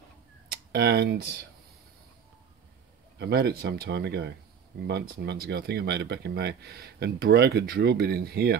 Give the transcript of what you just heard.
And I made it some time ago, months and months ago. I think I made it back in May, and broke a drill bit in here.